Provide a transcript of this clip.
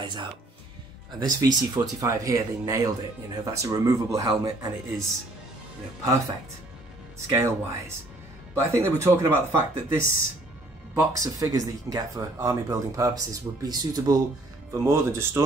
Out. And this VC45 here, they nailed it. You know, that's a removable helmet and it is, you know, perfect scale-wise. But I think they were talking about the fact that this box of figures that you can get for army building purposes would be suitable for more than just